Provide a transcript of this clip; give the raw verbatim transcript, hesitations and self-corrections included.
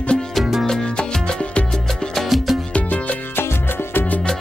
(no speech)